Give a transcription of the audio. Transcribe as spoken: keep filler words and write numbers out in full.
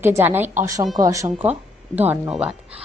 জানাই অসংখ্য অসংখ্য ধন্যবাদ।